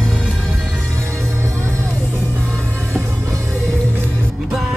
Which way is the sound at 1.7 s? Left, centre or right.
Left.